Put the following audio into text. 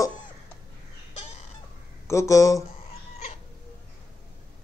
Coco.